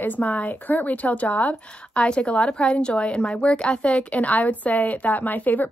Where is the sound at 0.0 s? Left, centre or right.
Left.